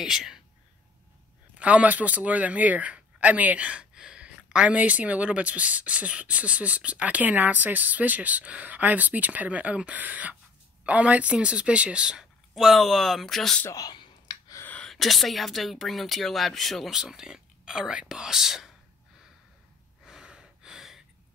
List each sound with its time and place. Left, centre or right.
0.0 s speech: centre
1.6 s speech: right; by 13.6 s centre
14.9 s speech: centre
16.9 s speech: centre
20.1 s gasp: centre